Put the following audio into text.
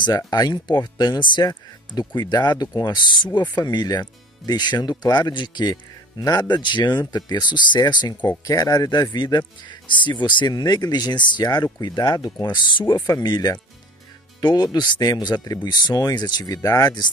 A importância do cuidado com a sua família, deixando claro de que nada adianta ter sucesso em qualquer área da vida se você negligenciar o cuidado com a sua família. Todos temos atribuições, atividades,